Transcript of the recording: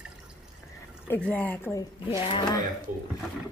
Exactly. Yeah. Half full.